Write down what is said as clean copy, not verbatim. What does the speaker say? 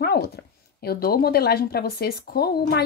A outra. Eu dou modelagem pra vocês com o